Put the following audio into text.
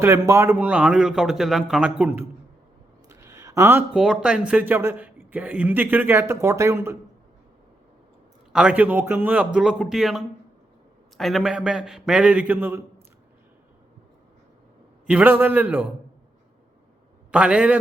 ലോകത്തിലെമ്പാടുമുള്ള ആളുകൾക്ക് അവിടെ ചെല്ലാൻ കണക്കുണ്ട്. ആ കോട്ട അനുസരിച്ച് അവിടെ ഇന്ത്യക്കൊരു കോട്ടയുണ്ട്. അതൊക്കെ നോക്കുന്നത് അബ്ദുള്ള കുട്ടിയാണ് അതിന്റെ മേലെ ഇരിക്കുന്നത്. ഇവിടെ അതല്ലല്ലോ. തലയിലെ.